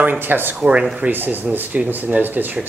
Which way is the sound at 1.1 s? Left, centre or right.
Right.